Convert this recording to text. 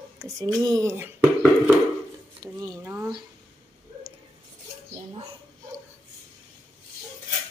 ก็สิมีตัวนี้เนาะ เดี๋ยวเนาะ